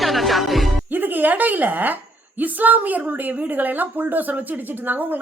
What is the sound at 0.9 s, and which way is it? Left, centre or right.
A woman's voice, right.